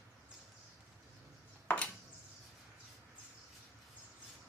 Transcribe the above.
(no speech)